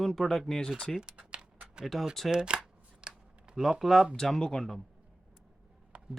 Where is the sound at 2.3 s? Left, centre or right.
Centre.